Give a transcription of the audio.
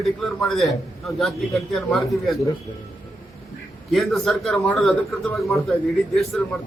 Declare ಮಾಡಿದೆ, ನಾವು ಜಾತಿ ಗಣತಿಯನ್ನು ಮಾಡ್ತೀವಿ ಅಂತ. ಕೇಂದ್ರ ಸರ್ಕಾರ ಮಾಡೋದು ಅಧಿಕೃತವಾಗಿ ಮಾಡ್ತಾ ಇದೆ, ಇಡೀ ದೇಶದಲ್ಲಿ ಮಾಡ್ತಾ.